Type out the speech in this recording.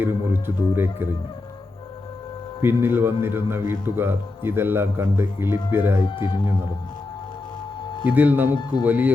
മുറിച്ചു ദൂരേക്കെറിഞ്ഞു. പിന്നിൽ വന്നിരുന്ന വീട്ടുകാർ ഇതെല്ലാം കണ്ട് ഇളിഭ്യരായി തിരിഞ്ഞു നടന്നു. ഇതിൽ നമുക്ക് വലിയ